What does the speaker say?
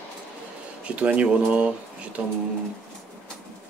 Že to není ono, že tam.